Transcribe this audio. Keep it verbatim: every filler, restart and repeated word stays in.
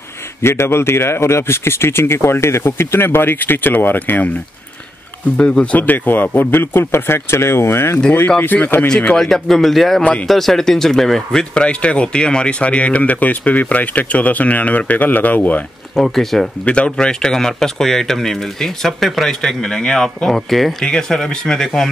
ये डबल तीरा है और आप इसकी स्टिचिंग की क्वालिटी देखो, कितने बारीक स्टिच चलवा रखे हैं हमने, खुद बिल्कुल सर। देखो आप, और बिल्कुल परफेक्ट चले हुए हैं, कोई पीस देखिए काफ़ी में कमी नहीं अच्छी क्वालिटी मिलेगी आपको मिल रही है जी। मात्र साढ़े तीन सौ रुपये में। With price tag होती है हमारी सारी आइटम। देखो इस पे भी प्राइस टैग चौदह सौ निन्यानवे रुपये का लगा हुआ है। Okay sir. Without price tag हमारे पास कोई आइटम नहीं मिलती, सब पे प्राइस टैग मिलेंगे आपको। ओके। ठीक है सर। अब इसमें देखो हम।